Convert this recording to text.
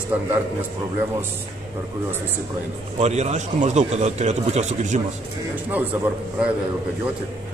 Standartinės problemos, per kurios visi praeina. O ar yra aišku maždaug, kada turėtų būti jo sugrįžimas? Nežinau, jis dabar pradeda jau bėgioti.